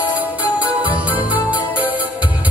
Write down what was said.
(no speech)